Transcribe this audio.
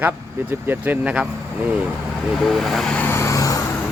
ครับเป็น17 เซนนะครับ นี่ดูนะครับ